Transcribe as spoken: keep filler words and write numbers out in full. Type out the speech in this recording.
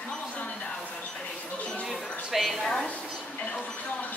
Tweeënhalf.